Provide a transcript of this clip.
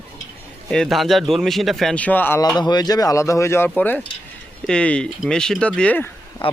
এই ধান ঝাড়ার ডোল মেশিনটা ফ্যান সহ আলাদা হয়ে যাবে। আলাদা হয়ে যাওয়ার পরে এই মেশিনটা দিয়ে।